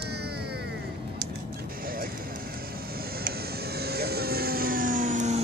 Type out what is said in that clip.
I like that. Yeah.